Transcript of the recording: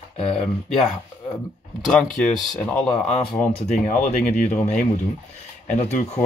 Drankjes en alle aanverwante dingen. Alle dingen die je eromheen moet doen. En dat doe ik gewoon.